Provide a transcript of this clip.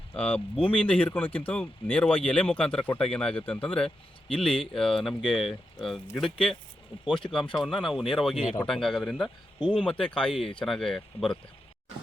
ಭೂಮಿಯಿಂದ ಹೀರ್ಕೊಳೋಕ್ಕಿಂತ ನೇರವಾಗಿ ಎಲೆ ಮುಖಾಂತರ ಕೊಟ್ಟಾಗ ಏನಾಗುತ್ತೆ ಅಂತಂದರೆ, ಇಲ್ಲಿ ನಮಗೆ ಗಿಡಕ್ಕೆ ಪೌಷ್ಟಿಕಾಂಶವನ್ನು ನಾವು ನೇರವಾಗಿ ಕೊಟ್ಟಂಗಾಗೋದ್ರಿಂದ ಹೂವು ಮತ್ತು ಕಾಯಿ ಚೆನ್ನಾಗಿ ಬರುತ್ತೆ.